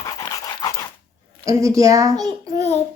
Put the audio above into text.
எழுதிட்டியா?